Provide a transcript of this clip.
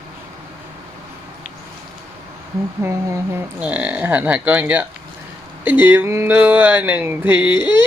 แหมหันหากล้องอย่างเงี้ย ยิ้มด้วยหนึ่งที